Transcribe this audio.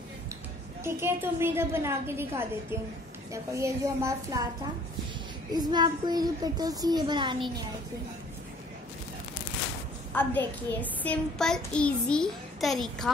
ठीक है, तो मैं इधर बना के दिखा देती हूँ। देखो ये जो हमारा फ्लावर था, इसमें आपको ये जो पेटल्स थी ये बनानी नहीं आई थी। अब देखिए सिंपल इजी तरीका।